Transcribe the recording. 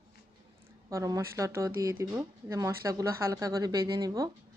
গরম মশলাটাও দিয়ে দিব। যে মশলাগুলো হালকা করে ভেজে নিব।